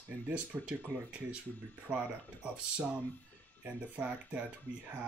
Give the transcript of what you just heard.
In this particular case would be product of sum, and the fact that we